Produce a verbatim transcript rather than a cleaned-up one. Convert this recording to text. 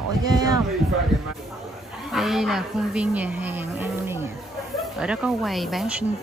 Ôi, ghê không? Đây là khuôn viên nhà hàng ăn nè. Ở đó có quầy bán sinh.